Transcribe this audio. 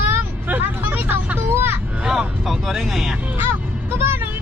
องปลาทองมีสองตัว อ้าวสองตัวได้ไงอ่ะ เอ้าก็บ้านหนูมี